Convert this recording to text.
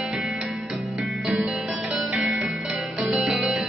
(no speech)